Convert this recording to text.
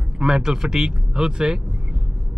Mental fatigue, I would say.